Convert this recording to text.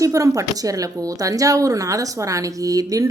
Kanchipuram పట్టుచీరలకు, Thanjavur నాదస్వరానికి,